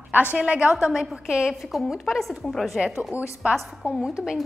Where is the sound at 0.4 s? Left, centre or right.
Right.